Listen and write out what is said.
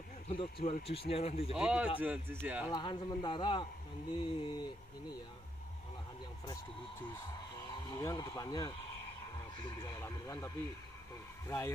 Untuk jual jusnya nanti. Jadi kita Oh, jual jus ya. Olahan sementara nanti ini ya, olahan yang fresh dulu jus. Kemudian kedepannya belum bisa kita tampilkan, tapi dry.